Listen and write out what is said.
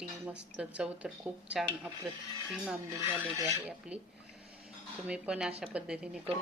मस्त चव तर खूप छान अप्रतिम आंबील झालेली आहे आपली. तुम्ही पण अशा पद्धतीने करून.